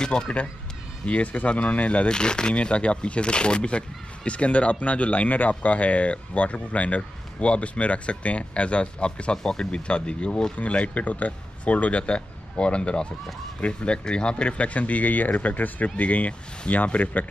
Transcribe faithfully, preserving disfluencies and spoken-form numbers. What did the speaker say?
Pocket है ये, इसके साथ उन्होंने लेदर ग्रिप दी हुई है ताकि आप पीछे से खोल भी सकें। इसके अंदर अपना जो लाइनर आपका है, वाटरप्रूफ लाइनर, वो आप इसमें रख सकते हैं एज आ आपके साथ पॉकेट भी साथ दी गई है। वो क्योंकि लाइट वेट होता है, फोल्ड हो जाता है और अंदर आ सकता है। रिफ्लेक्ट यहाँ पे रिफ्लेक्शन दी गई है, रिफ्लेक्टर स्ट्रिप दी गई है यहाँ पे रिफ्लेक्टर।